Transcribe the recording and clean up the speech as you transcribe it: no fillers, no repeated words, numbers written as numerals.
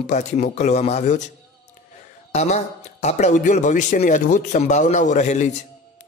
પાથી મોકલવામાં આવ્યો છે. આમાં આપણા ઉજ્જવળ ભવિષ્યની અદ્ભુત સંભાવનાઓ રહેલી છે.